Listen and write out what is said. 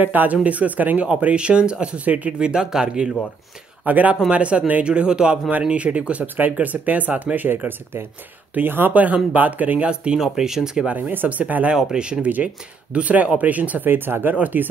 आज हम डिस्कस करेंगे operations associated with the Kargil war. अगर आप हमारे साथ नए जुड़े हो तो आप हमारे इनिशिएटिव को सब्सक्राइब कर सकते हैं, साथ में शेयर कर सकते हैं। तो यहाँ पर हम बात करेंगे आज तीन ऑपरेशंस के बारे में। सबसे पहला है ऑपरेशन विजय, दूसरा है ऑपरेशन सफेद सागर और तीसरा